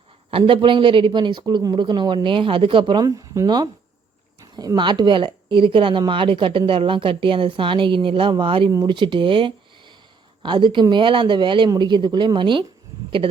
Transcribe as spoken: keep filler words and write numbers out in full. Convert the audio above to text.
அந்த பிள்ளைங்கள ரெடி பண்ணி ஸ்கூலுக்கு முடுக்கணும் உடனே. அதுக்கப்புறம் இன்னும் மாட்டு வேலை இருக்கிற அந்த மாடு கட்டுந்தரெல்லாம் கட்டி அந்த சாணி கிண்ணிலாம் வாரி முடிச்சுட்டு அதுக்கு மேலே அந்த வேலையை முடிக்கிறதுக்குள்ளே மணி கிட்டத்தட்ட.